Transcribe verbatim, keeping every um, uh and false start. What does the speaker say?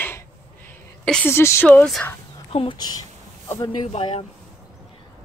This is just shows how much of a noob I am.